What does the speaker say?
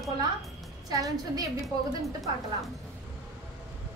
போகலாம். சேலஞ்ச் வந்து எப்படி போகுதுன்ட்டு பார்க்கலாம்.